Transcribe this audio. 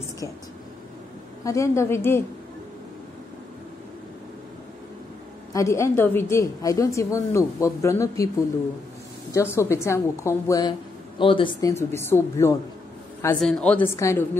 Scared. At the end of the day, I don't even know, but Borno people, oh, just hope a time will come where all these things will be so blurred. As in all this kind of